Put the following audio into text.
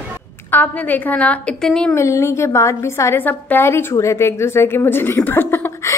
आपने देखा ना, इतनी मिलनी के बाद भी सारे सब पैर ही छू रहे थे एक दूसरे के, मुझे नहीं पता।